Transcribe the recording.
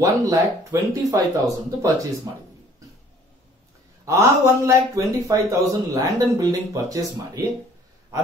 1,25,000 purchase ಮಾಡಿದ್ವಿ. ಆ 1,25,000 land and building purchase ಮಾಡಿ.